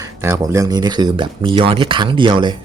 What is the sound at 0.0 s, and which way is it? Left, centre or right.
Speech, centre.